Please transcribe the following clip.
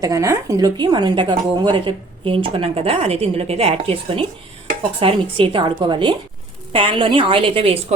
ఇందులోకి మనం ఇందాక గోంగూర అయితే వేయించుకున్నాం కదా, అదైతే ఇందులోకి అయితే యాడ్ చేసుకొని ఒకసారి మిక్సీ అయితే ఆడుకోవాలి. ప్యాన్లోని ఆయిల్ అయితే వేసుకోవాలి.